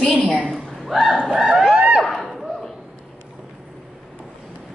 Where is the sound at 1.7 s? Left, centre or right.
Right.